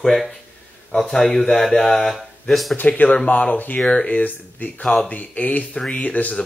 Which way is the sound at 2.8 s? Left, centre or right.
Left.